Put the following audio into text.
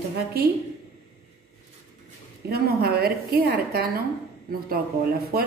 Aquí y vamos a ver qué arcano nos tocó, la fuerza.